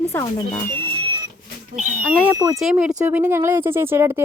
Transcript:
Sound ഉണ്ടോ? അങ്ങനെ ഞാൻ പൂച്ചയും മേടിച്ചു. പിന്നെ ഞങ്ങൾ ചേച്ചിയുടെ അടുത്ത്.